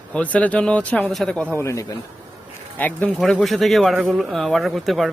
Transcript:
হোলসেলের জন্য হচ্ছে আমাদের সাথে কথা বলে নেবেন, একদম ঘরে বসে থেকে অর্ডার করতে পারবেন।